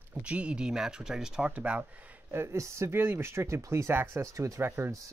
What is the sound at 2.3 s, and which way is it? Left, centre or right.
Speech, right.